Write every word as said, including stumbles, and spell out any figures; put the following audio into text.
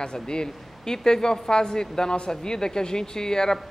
Casa dele. E teve uma fase da nossa vida que a gente era